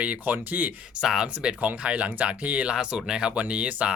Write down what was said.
คนที่ 31 ของไทยหลังจากที่ล่าสุดนะครับวันนี้ศา